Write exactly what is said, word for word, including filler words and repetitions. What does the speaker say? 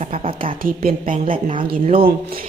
สภาพอากาศที่เปลี่ยนแปลงและหนาวเย็นลง